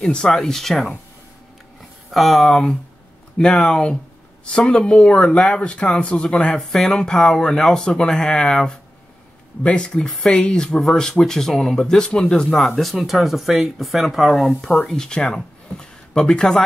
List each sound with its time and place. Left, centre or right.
0.0 s speech: centre
2.0 s speech: centre
14.9 s speech: centre